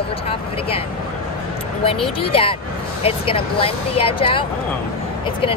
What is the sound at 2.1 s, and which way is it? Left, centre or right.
Speech, centre.